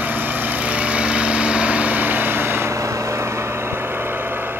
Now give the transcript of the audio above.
(no speech)